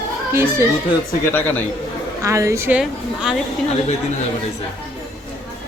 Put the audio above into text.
কি? বুথে হচ্ছে গিয়ে টাকা নাই। আর সে আরেক 3000। আরিফ ভাই 3000 পাঠাইছে।